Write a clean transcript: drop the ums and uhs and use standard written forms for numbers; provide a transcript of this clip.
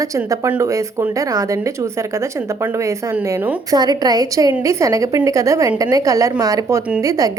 చింతపండు వేసుకుంటే రాదండి. చూసారు కదా, చింతపండు వేసాను నేను. ఒకసారి ట్రై చేయండి. శనగపిండి కదా, వెంటనే కలర్ మారిపోతుంది. దగ్గర.